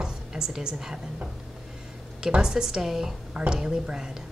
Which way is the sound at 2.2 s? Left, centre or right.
Centre.